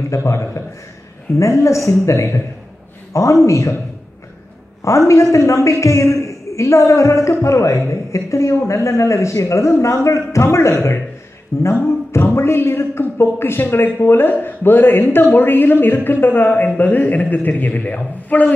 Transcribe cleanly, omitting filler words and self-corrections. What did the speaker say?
இந்த பாடல்கள் நல்ல சிந்தனைகள், ஆன்மீகம். ஆன்மீகத்தில் நம்பிக்கை இல்லாதவர்களுக்கு பரவாயில்லை, எத்தனையோ நல்ல நல்ல விஷயங்கள். அதுவும் நாங்கள் தமிழர்கள், நம் தமிழில் இருக்கும் பொக்கிஷங்களைப் போல வேறு எந்த மொழியிலும் இருக்கின்றதா என்பது எனக்கு தெரியவில்லை. அவ்வளவு.